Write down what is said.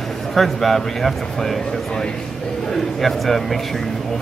This card's bad, but you have to play it because like you have to make sure you